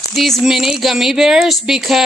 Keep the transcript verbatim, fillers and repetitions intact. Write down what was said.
These mini gummy bears because